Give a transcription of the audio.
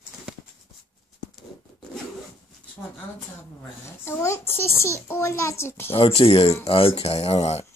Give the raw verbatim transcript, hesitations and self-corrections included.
Just want Anna to have a rest. I want to see all of the Oh, do you? Okay, all right.